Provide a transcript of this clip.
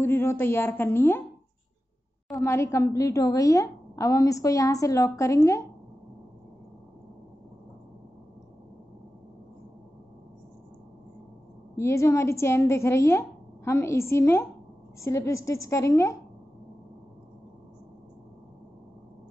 पूरी रो तैयार करनी है। तो हमारी कंप्लीट हो गई है। अब हम इसको यहाँ से लॉक करेंगे। ये जो हमारी चैन दिख रही है हम इसी में स्लिप स्टिच करेंगे।